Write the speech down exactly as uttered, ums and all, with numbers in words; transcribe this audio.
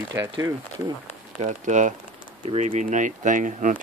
Tattoo too. It's got uh, the Arabian Night thing. I don't know if